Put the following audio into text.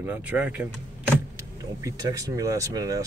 Not tracking. Don't be texting me last minute.